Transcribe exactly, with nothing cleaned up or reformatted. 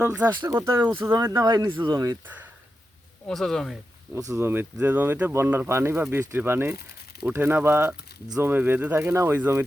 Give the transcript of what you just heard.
পটল চাষটা করতে হবে উঁচু জমিতে না ভাই নিচু জমিত? উঁচু জমি। উঁচু জমিতে, যে জমিতে বন্যার পানি বা বৃষ্টির পানি উঠে না বা জমে বেঁধে থাকে না, ওই জমি।